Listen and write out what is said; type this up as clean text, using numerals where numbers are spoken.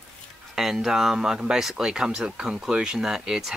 And I can basically come to the conclusion that it's